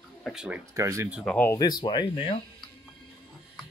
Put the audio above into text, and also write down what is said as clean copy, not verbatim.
Actually, it goes into the hole this way now.